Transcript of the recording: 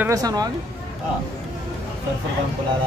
ደረሰ ነው አይደል? ፍርፍር በእንቁላል።